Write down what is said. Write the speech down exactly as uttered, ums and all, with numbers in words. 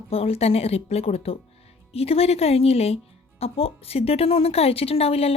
അപ്പോൾ തന്നെ റിപ്ലൈ കൊടുത്തു, ഇതുവരെ കഴിഞ്ഞില്ലേ? അപ്പോൾ സിദ്ധേട്ടനൊന്നും കഴിച്ചിട്ടുണ്ടാവില്ലല്ലോ.